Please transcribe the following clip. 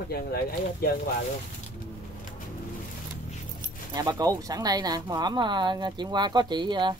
Hết trơn lại ấy hết trơn của bà luôn. Nè bà cụ sẵn đây nè, mà hổm chuyện qua có chị.